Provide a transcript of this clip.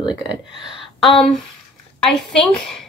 Really good. I think